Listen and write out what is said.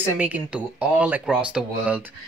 SMA কিন্তু all across the world.